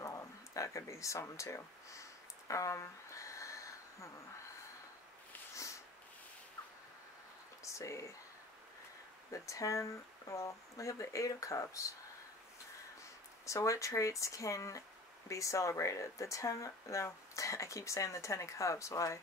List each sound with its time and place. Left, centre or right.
0.0 s a sound: left
7.6 s speech: left
9.3 s speech: left
13.5 s speech: left